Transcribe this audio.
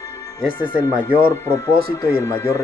Este es el mayor propósito y el mayor